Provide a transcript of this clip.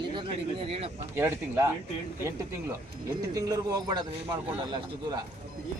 2 ತಿಂಗಳ, 8 ತಿಂಗಳು, 8 ತಿಂಗಳವರೆಗೂ ಹೋಗ್ಬೇಡ. ಅದನ್ನ ಇದು ಮಾಡ್ಕೊಂಡಲ್ಲ ಅಷ್ಟು ದೂರ.